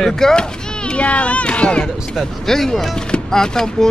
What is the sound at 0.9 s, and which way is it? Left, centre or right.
Speech, left.